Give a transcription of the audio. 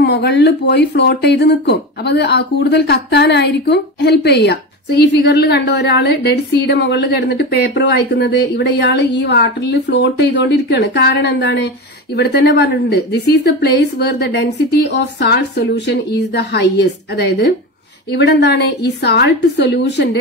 മുകളിൽ പോയി ഫ്ലോട്ട് ചെയ്ത് നിൽക്കും. അപ്പൊ അത് കൂടുതൽ കത്താനായിരിക്കും ഹെൽപ്പ് ചെയ്യുക. സോ ഈ ഫിഗറിൽ കണ്ട ഒരാള് ഡെഡ് സീയുടെ മുകളിൽ കിടന്നിട്ട് പേപ്പർ വായിക്കുന്നത്. ഇവിടെ ഇയാൾ ഈ വാട്ടറിൽ ഫ്ലോട്ട് ചെയ്തുകൊണ്ടിരിക്കുകയാണ്. കാരണം എന്താണ്? ഇവിടെ തന്നെ പറഞ്ഞിട്ടുണ്ട്, this is the place where the density of salt solution is the highest. അതായത് ഇവിടെ എന്താണ്? ഈ സാൾട്ട് സൊല്യൂഷന്റെ